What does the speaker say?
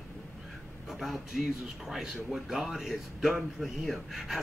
About Jesus Christ and what God has done for him. How